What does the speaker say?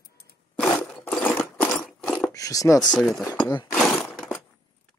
16 советов, да?